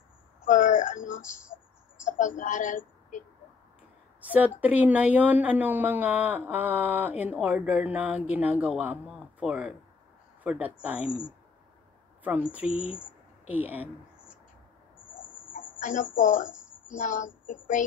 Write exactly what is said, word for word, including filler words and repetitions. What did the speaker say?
For ano, sa pag-aaral din po. Sa three na yon, anong mga uh, in order na ginagawa mo for for that time from three A M? Ano po, nag-pray.